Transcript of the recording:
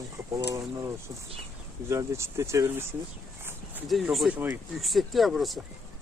Kapalı alanlar olsun. Güzelce çitle çevirmişsiniz. Bir de Çok hoşuma gitti. Yüksekti ya burası.